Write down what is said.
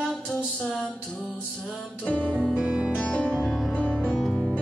Santo, santo, santo.